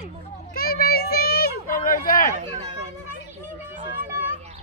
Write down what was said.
Go Rosie! Go Rosie!